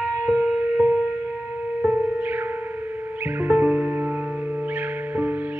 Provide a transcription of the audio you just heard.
(no speech)